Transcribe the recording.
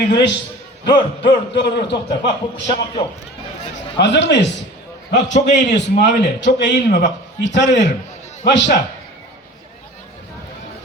Güreş. Dur, dur, dur, dur, topta. Bak bu kuşamak yok. Hazır mıyız? Bak çok eğiliyorsun mavili. Çok eğilme bak. İhtar veririm. Başla.